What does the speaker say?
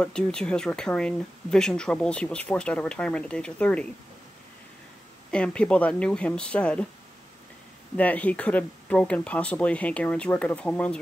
But due to his recurring vision troubles, he was forced out of retirement at the age of 30. And people that knew him said that he could have broken possibly Hank Aaron's record of home runs.